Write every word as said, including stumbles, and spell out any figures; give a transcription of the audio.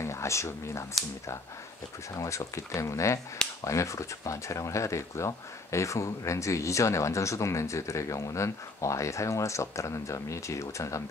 아쉬움이 남습니다. F 사용할 수 없기 때문에 엠에프로만 촬영을 해야 되겠고요. AF 렌즈 이전의 완전 수동 렌즈들의 경우는 아예 사용을 할 수 없다는 점이 디 오천삼백.